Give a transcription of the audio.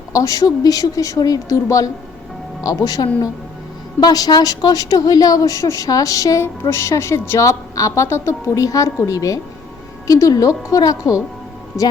অসুখ বিসুখে শরীর দুর্বল, অবসন্ন বা শ্বাসকষ্ট হইলে অবশ্য শ্বাসে প্রশ্বাসে জপ আপাতত পরিহার করিবে, কিন্তু লক্ষ্য রাখো যেন।